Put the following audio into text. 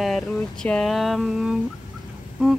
Baru jam.